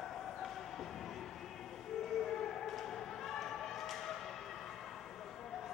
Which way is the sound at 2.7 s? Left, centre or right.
Centre.